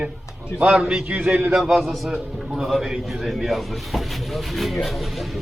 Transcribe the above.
Var mı 250'den fazlası? Bunu da bir 250 yazdık. İyi geldi.